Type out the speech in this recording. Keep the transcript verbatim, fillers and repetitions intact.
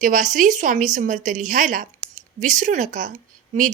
तेव्हा श्री स्वामी समर्थ लिहायला विसरू नका. मी.